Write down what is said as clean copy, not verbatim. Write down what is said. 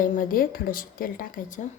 मध्ये थोडंसं तेल टाकायचं.